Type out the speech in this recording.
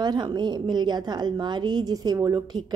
और हमें मिल गया था अलमारी, जिसे वो लोग ठीक।